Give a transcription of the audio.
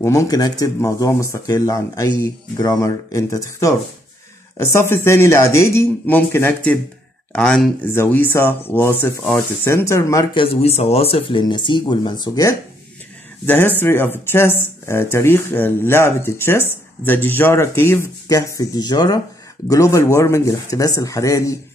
وممكن اكتب موضوع مستقل عن اي grammar انت تختاره. الصف الثاني الإعدادي ممكن اكتب عن the ويصا واصف Art Center، مركز ويصا واصف للنسيج والمنسوجات. The History of Chess، تاريخ لعبة ال chess. The Djara Cave، كهف دجارة. Global Warming، الاحتباس الحراري.